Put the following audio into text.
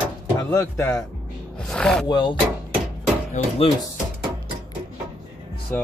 I looked at a spot weld. It was loose. So